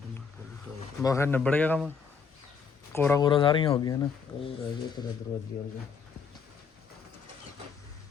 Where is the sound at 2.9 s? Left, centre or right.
Centre.